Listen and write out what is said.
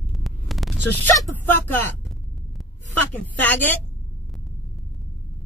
So shut the fuck up, fucking faggot.